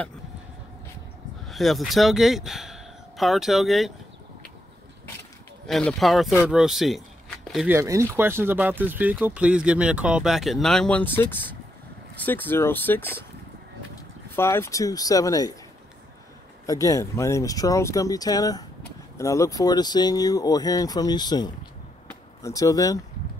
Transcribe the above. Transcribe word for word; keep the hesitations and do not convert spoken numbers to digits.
You have the tailgate, power tailgate, and the power third row seat. If you have any questions about this vehicle, please give me a call back at nine one six, six zero six, five two seven eight. Again, my name is Charles Gumby Tanner, and I look forward to seeing you or hearing from you soon. Until then,